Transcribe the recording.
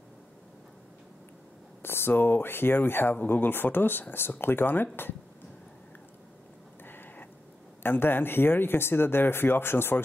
So here we have Google Photos, so click on it. And then here you can see that there are a few options. For